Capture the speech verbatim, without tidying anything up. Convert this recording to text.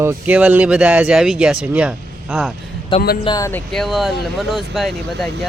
કેવલની બધા આજે આવી ગયા છે ન્યા. હા, તમન્ના અને કેવલ ને મનોજભાઈ ની બધા ન્યા.